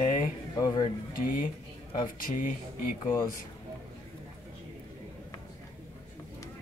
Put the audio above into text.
A over D of t equals.